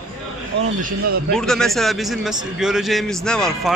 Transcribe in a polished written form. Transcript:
Onun dışında da pek bir şey- Burada mesela bizim göreceğimiz ne var?